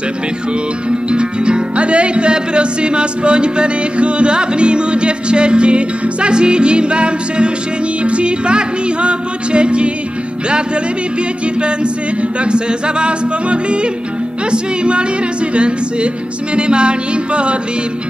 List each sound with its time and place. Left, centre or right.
0.8 s music: right
11.6 s music: right